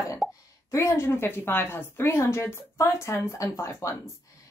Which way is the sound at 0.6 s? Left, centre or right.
Left.